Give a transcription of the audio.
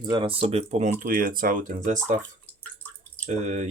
Zaraz sobie pomontuję cały ten zestaw.